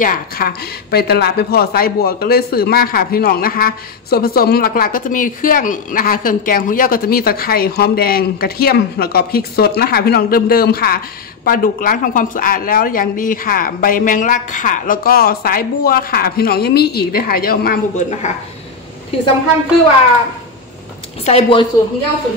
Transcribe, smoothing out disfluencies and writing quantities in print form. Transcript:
อยากค่ะ ไปตลาดไปพ้อสายบัวก็เลยซื้อมาค่ะพี่น้องนะคะ ส่วนผสมหลักๆก็จะมีเครื่องนะคะ เครื่องแกงของเย้าก็จะมีตะไคร้ หอมแดง กระเทียม แล้วก็พริกสดนะคะ พี่น้องเดิมๆค่ะ ปลาดุกล้างทำความสะอาดแล้วอย่างดีค่ะ ใบแมงลักค่ะ แล้วก็สายบัวค่ะ พี่น้องยังมีอีกเลยค่ะ เย้ามาบ่เบิดนะคะ ที่สำคัญคือว่าสายบัวสูตรของเย้าส่วน